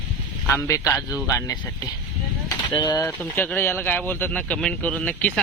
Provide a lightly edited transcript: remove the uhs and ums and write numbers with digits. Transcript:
आंबे काजू काढण्यासाठी. तर तुमच्याकडे याला काय बोलतात ना, कमेंट करून नक्की सांगा.